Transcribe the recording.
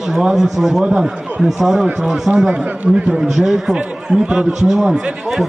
Lazić Slobodan, Mesarović Aleksandar, Mitrović Željko, Mitrović Milan.